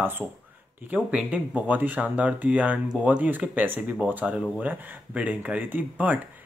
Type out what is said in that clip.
ठीक है, वो पेंटिंग बहुत ही शानदार थी एंड बहुत ही उसके पैसे भी बहुत सारे लोगों ने बिडिंग करी थी। बट